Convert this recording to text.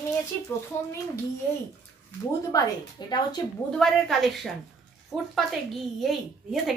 নিয়েছি প্রথম দিন গিয়েই বুধবারে, এটা হচ্ছে বুধবারের কালেকশন, ফুটপাতে গিয়েই ইয়ে থেকে।